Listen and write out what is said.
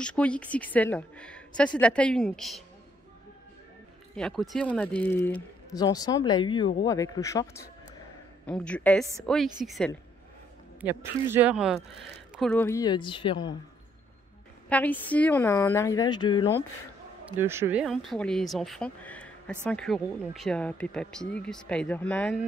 Jusqu'au XXL. Ça, c'est de la taille unique. Et à côté, on a des ensembles à 8 € avec le short. Donc du S au XXL. Il y a plusieurs coloris différents. Par ici, on a un arrivage de lampes de chevet, hein, pour les enfants à 5 €. Donc il y a Peppa Pig, Spider-Man.